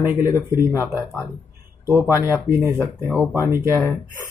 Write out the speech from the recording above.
के लिए तो फ्री में आता है पानी, तो वो पानी आप पी नहीं सकते हैं। वो पानी क्या है?